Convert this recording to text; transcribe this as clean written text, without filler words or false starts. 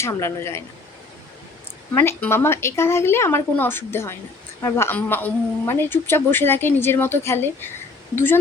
সামলানো যায় না। মানে মামা একা থাকলে আমার কোনো অসুবিধে হয় না। আর মানে চুপচাপ বসে থাকে, নিজের মতো খেলে। দুজন।